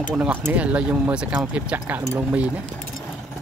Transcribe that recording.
ប្អូនទាំងអស់គ្នាឥឡូវយើងមើលសកម្មភាពចាក់កាកដំឡូងមីណា។